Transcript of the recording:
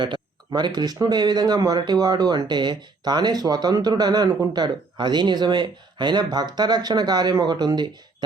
మరి కృష్ణుడు ఏ విధంగా మొరటివాడు అంటే తానే స్వతంత్రుడని అనుకుంటాడు. అది నిజమే. అయినా భక్త రక్షణ కార్యం ఒకటి ఉంది.